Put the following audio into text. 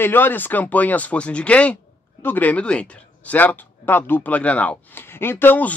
Melhores campanhas fossem de quem? Do Grêmio e do Inter, certo? Da dupla Grenal. Então os